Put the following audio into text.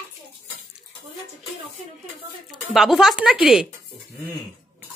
বাবু first নাকি রে?